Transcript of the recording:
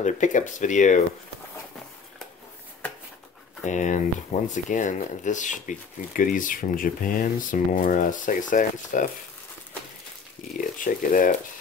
Another pickups video. And once again, this should be goodies from Japan. Some more Sega Saturn stuff. Yeah, check it out.